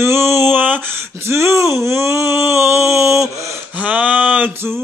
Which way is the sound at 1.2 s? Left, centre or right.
Right.